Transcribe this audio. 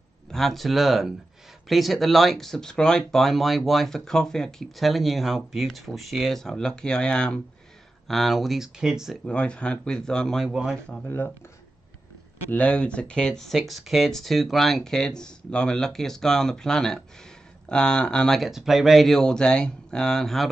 Had to learn. Please hit the like, subscribe, buy my wife a coffee. I keep telling you how beautiful she is, how lucky I am. And all these kids that I've had with my wife, have a look. Loads of kids, 6 kids, 2 grandkids. I'm the luckiest guy on the planet. And I get to play radio all day. And how